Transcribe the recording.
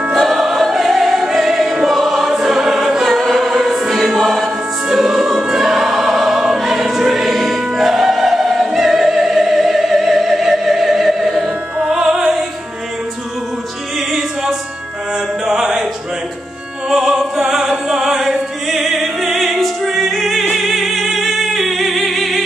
The living water, thirsty one, stoop down and drink and live. I came to Jesus and I drank of that life-giving stream.